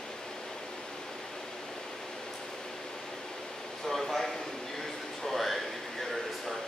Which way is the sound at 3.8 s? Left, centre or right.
Centre.